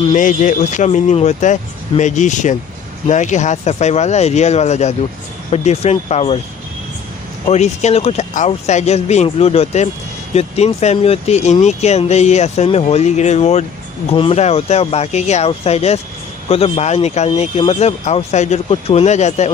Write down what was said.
मेज है उसका मीनिंग होता है मैजिशियन, ना कि हाथ सफाई वाला, रियल वाला जादू, और डिफरेंट पावर्स। और इसके अंदर कुछ आउटसाइडर्स भी इंक्लूड होते हैं। जो तीन फैमिली होती है इन्हीं के अंदर ये असल में होली ग्रेल वॉर घूम रहा होता है, और बाकी के आउटसाइडर्स को तो बाहर निकालने के मतलब आउटसाइडर को चुना जाता है।